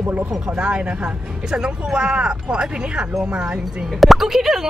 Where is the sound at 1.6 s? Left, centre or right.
Right.